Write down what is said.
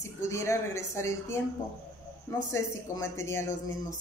Si pudiera regresar el tiempo, no sé si cometería los mismos.